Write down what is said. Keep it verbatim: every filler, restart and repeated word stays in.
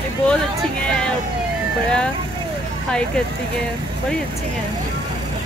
ये बहुत अच्छी हैं और बड़ा हाई करती है, बड़ी अच्छी हैं।